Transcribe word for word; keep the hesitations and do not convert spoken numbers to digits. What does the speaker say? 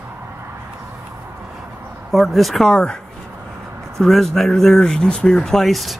Martin, this car, the resonator there needs to be replaced.